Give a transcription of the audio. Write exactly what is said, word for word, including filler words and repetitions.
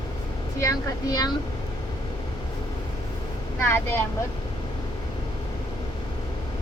เที่ยงค่ะเที่ยง หน้าแดงเบิด